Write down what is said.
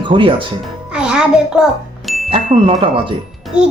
ঘড়ি আছে। I have a clock. এখন 9টা বাজে। It